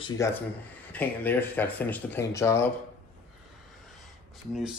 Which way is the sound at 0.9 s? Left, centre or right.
Centre.